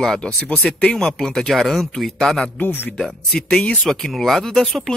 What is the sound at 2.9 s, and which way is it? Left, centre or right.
Speech, centre.